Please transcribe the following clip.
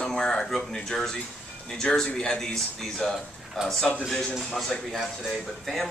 Somewhere. I grew up in New Jersey. New Jersey, we had these subdivisions, much like we have today, but families.